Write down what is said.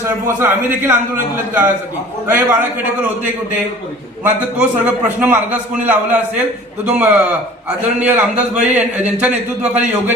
आम्ही देखील आंदोलन केलं गाळासाठी, तर हे बाळा खेडेकर होते कुठे? मात्र तो सर्व प्रश्न मार्गास कोणी लावला असेल तर तो आदरणीय रामदास भाई यांच्या नेतृत्वाखाली योगेश.